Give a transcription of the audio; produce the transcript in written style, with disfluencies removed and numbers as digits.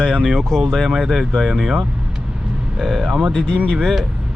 Dayanıyor, kol dayamaya da dayanıyor. Ama dediğim gibi.